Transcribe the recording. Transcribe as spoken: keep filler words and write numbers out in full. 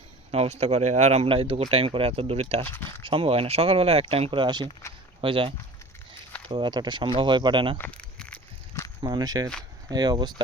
অবস্থা করে। আর আমরা এই দুটো টাইম করে এত দূরেতে আসা সম্ভব হয় না। সকালবেলা এক টাইম করে আসি, হয়ে যায়, তো এতটা সম্ভব হয়ে পড়ে না মানুষের এই অবস্থা।